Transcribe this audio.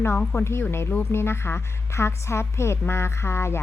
น้องคนที่อยู่ในรูปนี้นะคะ ทักแชทเพจมาค่ะอยาก